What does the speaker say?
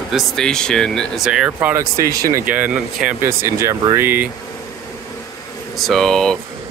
This station is an Air Products station, again, on campus in Jamboree. So